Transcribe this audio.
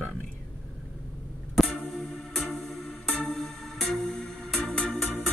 About me.